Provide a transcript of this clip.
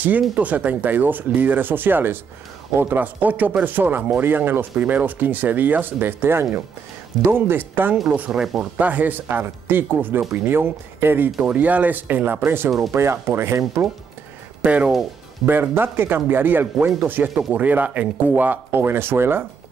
172 líderes sociales. Otras 8 personas morían en los primeros 15 días de este año. ¿Dónde están los reportajes, artículos de opinión, editoriales en la prensa europea, por ejemplo? Pero, ¿verdad que cambiaría el cuento si esto ocurriera en Cuba o Venezuela?